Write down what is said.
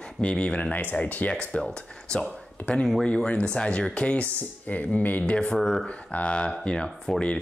Maybe even a nice ITX build. So depending where you are in the size of your case, it may differ, you know, 40,